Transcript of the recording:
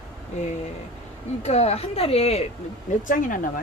예. 그러니까 한 달에 몇 장이나 나와요?